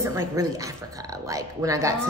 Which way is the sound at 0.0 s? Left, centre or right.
Centre.